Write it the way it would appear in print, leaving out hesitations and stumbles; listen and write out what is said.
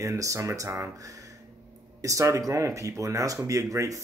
In the summertime, it started growing people, and now it's going to be a great